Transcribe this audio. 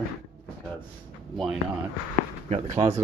because why not? Got the closet.